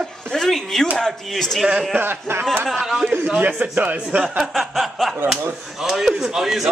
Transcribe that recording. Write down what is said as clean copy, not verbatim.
Doesn't mean you have to use Team Ham. Yes, it does. I'll use.